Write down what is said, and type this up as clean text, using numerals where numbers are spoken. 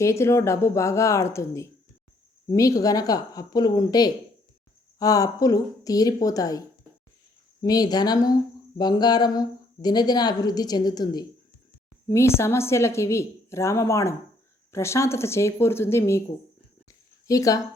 చేతిలో డబ్బు బాగా ఆడుతుంది. మీకు గనక అప్పులు ఉంటే ఆ అప్పులు తీరిపోతాయి. మీ ధనము బంగారము దినదినాభివృద్ధి చెందుతుంది. మీ సమస్యలకివి రామబాణం. ప్రశాంతత చేకూరుతుంది మీకు. ఇక.